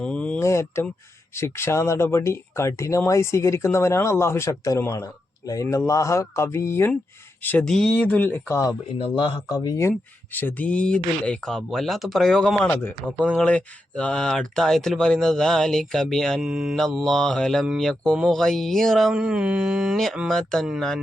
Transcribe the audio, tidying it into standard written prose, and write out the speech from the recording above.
അങ്ങേയറ്റം ശിക്ഷാ നടപടി കഠിനമായി സ്വീകരിക്കുന്നവനാണ് അള്ളാഹു, ശക്തനുമാണ്. ഇന്നല്ലാഹ ഖവിയ്യുൻ ഷദീദുൽ ഇഖാബ്, ഇന്നല്ലാഹ ഖവിയ്യുൻ ഷദീദുൽ ഇഖാബ്. വല്ലാത്ത പ്രയോഗമാണത്. നോക്കൂ നിങ്ങൾ, അടുത്ത ആയത്തിൽ പറയുന്നത് ദാലിക ബിഅന്നല്ലാഹ ലം യകു മുഗയ്യിറൻ നിഅമതൻ അൻ.